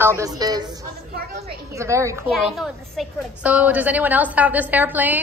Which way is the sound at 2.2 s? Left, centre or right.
Centre.